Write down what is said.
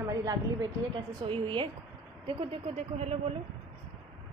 हमारी लाडली बेटी है, कैसे सोई हुई है, देखो देखो देखो, हेलो बोलो।